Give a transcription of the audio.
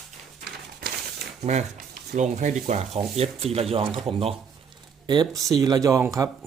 มาลงให้ดีกว่าของ FC ระยองครับผมเนาะ FC ระยองครับ